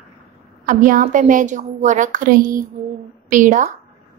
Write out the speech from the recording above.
अब यहाँ पे मैं जो हूँ वो रख रही हूँ पेड़ा।